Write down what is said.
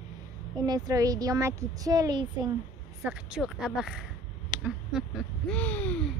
En nuestro idioma quiché le dicen saqchuq ab'aj.